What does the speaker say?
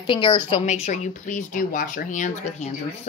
Fingers, so make sure you please do wash your hands with hands and soap.